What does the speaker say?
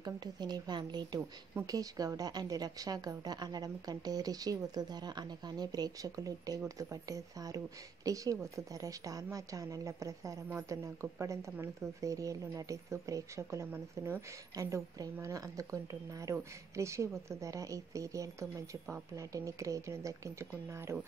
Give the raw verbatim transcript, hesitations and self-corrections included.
Welcome to Cine Family two. Mukesh Gowda and Raksha Gowda అనడం కంటే రిషి వసుధర అనగానే ప్రేక్షకులు ఇట్టే గుర్తుపట్టేశారు. రిషి వసుధర స్టార్ మా ఛానల్లో ప్రసారమవుతున్న గుప్పెడంత మనసు సీరియల్లో నటిస్తూ ప్రేక్షకుల మనసును అండ్ ప్రేమను అందుకుంటున్నారు. రిషి వసుధర ఈ సీరియల్తో మంచి పాపులారిటీని, క్రేజ్ను దక్కించుకున్నారు.